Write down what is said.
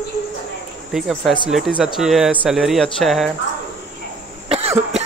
ठीक है, फैसिलिटीज़ अच्छी है, सैलरी अच्छा है।